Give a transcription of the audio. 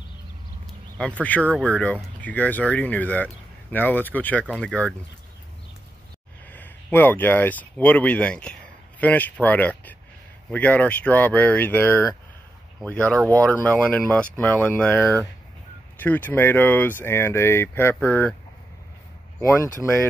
I'm for sure a weirdo. You guys already knew that. Now let's go check on the garden. Well guys, what do we think? Finished product. We got our strawberry there. We got our watermelon and muskmelon there. 2 tomatoes and a pepper. 1 tomato.